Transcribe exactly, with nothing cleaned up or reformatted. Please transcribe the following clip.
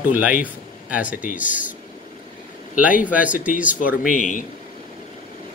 To life as it is. Life as it is for me.